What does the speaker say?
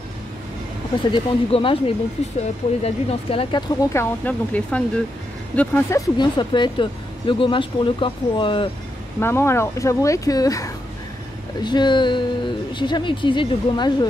Après, ça dépend du gommage, mais bon, plus pour les adultes, dans ce cas-là, 4,49 €. Donc les fans de princesse, ou bien ça peut être le gommage pour le corps pour maman. Alors, j'avouerai que j'ai jamais utilisé de gommage.